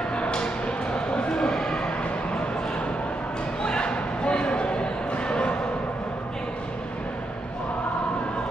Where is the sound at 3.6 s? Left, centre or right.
Left.